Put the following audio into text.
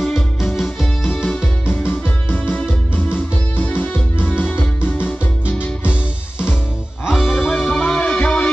Ándale pues, comadre, qué bonito.